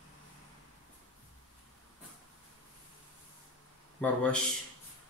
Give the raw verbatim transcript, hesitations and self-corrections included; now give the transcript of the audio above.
مروش.